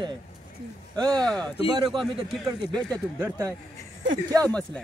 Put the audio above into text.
हाँ, तुम्हारे को हम इधर क्रिकेट के बेचा, तुम डरता है, क्या मसला है?